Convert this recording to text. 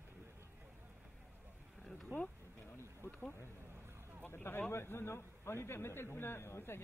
Au trot. Au trot. Non, non, en libère, mettez le poulain. Oui, ça y est.